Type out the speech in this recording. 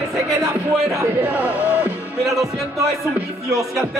Se queda fuera. Mira, lo siento, es un vicio. Si antes